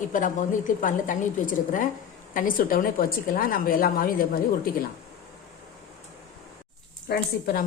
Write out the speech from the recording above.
இப்போ நம்ம வந்து இட்லி பானில் தண்ணி ஊற்றி வச்சுருக்கிறேன். தண்ணி சுட்டவுடனே இப்போ வச்சுக்கலாம். நம்ம எல்லா மாவையும் இதே மாதிரி உருட்டிக்கலாம். ஃப்ரெண்ட்ஸ், இப்போ நம்ம